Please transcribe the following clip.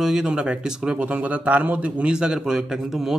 প্রয়োগই তোমরা প্র্যাকটিস করবে প্রথম কথা, তার মধ্যে 19 দাগের প্রয়োগটা কিন্তু মোস্ট।